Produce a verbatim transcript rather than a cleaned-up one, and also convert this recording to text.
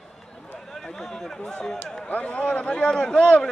Ahí está el cruce. Vamos ahora, Mariano, el doble.